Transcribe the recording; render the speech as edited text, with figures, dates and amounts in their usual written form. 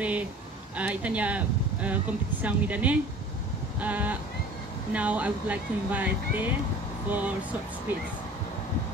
Ita-nia kompetisaun ida-ne'e. Now I would like to invite Te for short speech.